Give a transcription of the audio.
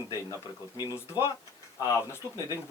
День, наприклад, мінус 2, а в наступний день.